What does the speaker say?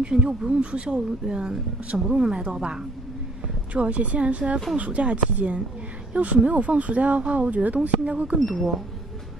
全就不用出校园，什么都能买到吧。就而且现在是在放暑假期间，要是没有放暑假的话，我觉得东西应该会更多。